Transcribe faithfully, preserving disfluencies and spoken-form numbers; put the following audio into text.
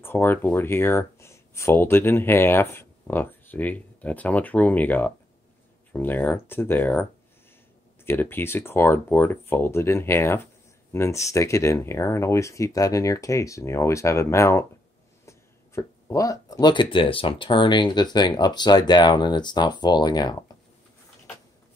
Cardboard here, fold it in half. Look, see, that's how much room you got from there to there. Get a piece of cardboard, fold it in half, and then stick it in here, and always keep that in your case. And you always have a mount for what? Look at this. I'm turning the thing upside down and it's not falling out.